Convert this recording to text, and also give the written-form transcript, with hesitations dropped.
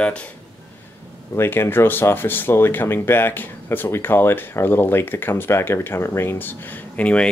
That Lake Androsov is slowly coming back. That's what we call it, our little lake that comes back every time it rains. Anyway,